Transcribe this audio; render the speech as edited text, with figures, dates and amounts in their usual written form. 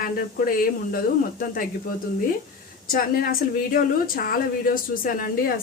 Dandruff కూడా ఏం ఉండదు, మొత్తం తగ్గిపోతుంది. నేను అసలు చాలా వీడియోస్ చూశానండి.